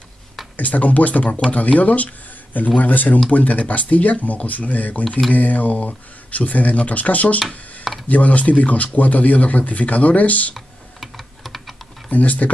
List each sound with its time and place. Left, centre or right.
0.6 s speech: left
7.5 s a sound: left
8.1 s speech: left
10.5 s computer keyboard: centre
12.1 s speech: left